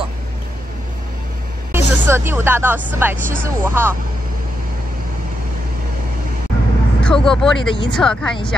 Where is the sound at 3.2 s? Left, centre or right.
Right.